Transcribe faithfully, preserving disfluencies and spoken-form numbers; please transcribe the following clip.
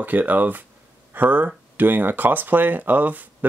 Kit of her doing a cosplay of the